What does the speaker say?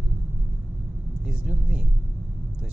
Из любви. То есть.